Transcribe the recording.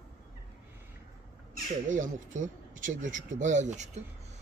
Şöyle yamuktu. İçe göçüktü. Bayağı göçüktü.